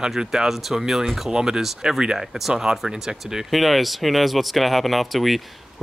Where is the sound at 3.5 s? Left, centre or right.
Centre.